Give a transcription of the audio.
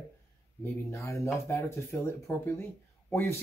Maybe not enough batter to fill it appropriately, or you've seen